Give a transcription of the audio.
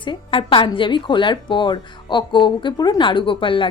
আর পাঞ্জাবি খোলার পর অক্কবাবুকে পুরো নাড়ুগোপাল।